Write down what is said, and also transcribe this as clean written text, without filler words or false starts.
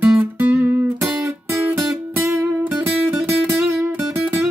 (no speech)